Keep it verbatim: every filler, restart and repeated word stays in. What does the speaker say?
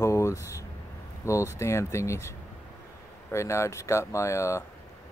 Hose little stand thingies. Right now I just got my uh,